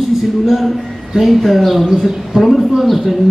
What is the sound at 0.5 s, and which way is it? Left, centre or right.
A man's voice, centre.